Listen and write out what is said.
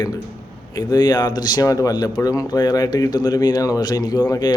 ഇത് യാദൃശ്യമായിട്ട് വല്ലപ്പോഴും റെയറായിട്ട് കിട്ടുന്നൊരു മീനാണ്. പക്ഷേ എനിക്ക് തോന്നുന്നത്.